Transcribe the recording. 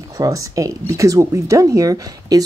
Cross A, because what we've done here is